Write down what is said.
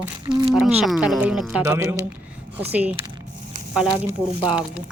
Parang shop talaga yung nagtatapon dun. Kasi palaging puro bago.